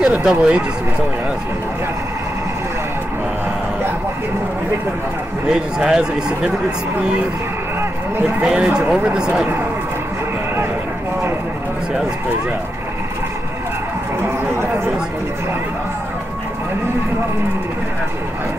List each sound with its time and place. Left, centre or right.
0.0 s speech: centre
5.5 s speech: centre
8.5 s speech: centre
14.2 s speech: right